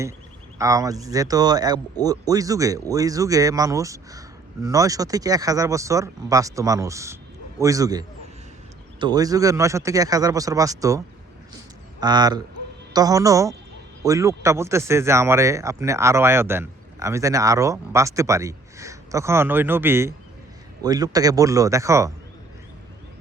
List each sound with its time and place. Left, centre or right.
0.6 s speech: centre